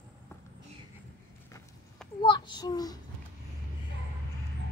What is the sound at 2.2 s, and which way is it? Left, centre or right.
Speech, centre.